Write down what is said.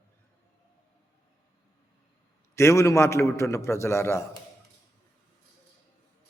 దేవుని మాటలు వింటున్న ప్రజలారా.